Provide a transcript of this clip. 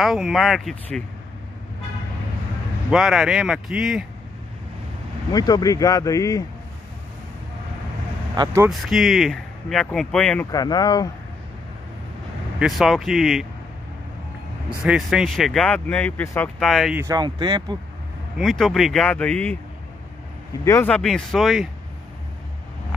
O Market Guararema aqui. Muito obrigado aí a todos que me acompanham no canal. Pessoal que os recém-chegados, né? E o pessoal que tá aí já há um tempo. Muito obrigado aí. Que Deus abençoe.